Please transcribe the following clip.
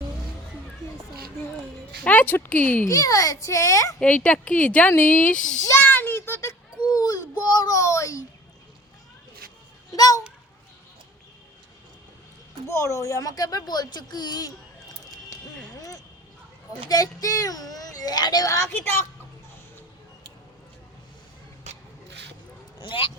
এই ছুটকি, কি হয়েছে? এইটা কি জানিস? জানি তো, এটা কুল বড়ই। দাও বড়ই। আমাকে আবার বলছো কি টেস্টি। আরে বাবা, কি টক!